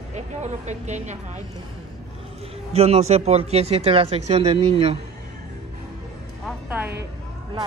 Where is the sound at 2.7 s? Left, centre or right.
Right.